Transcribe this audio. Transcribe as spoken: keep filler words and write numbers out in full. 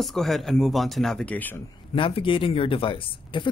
Let's go ahead and move on to navigation. Navigating your device. If